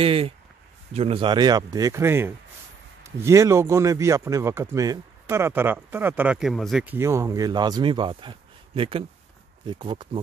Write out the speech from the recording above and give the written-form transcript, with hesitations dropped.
ये जो नज़ारे आप देख रहे हैं, ये लोगों ने भी अपने वक्त में तरह तरह के मज़े किए होंगे, लाजमी बात है, लेकिन एक वक्त।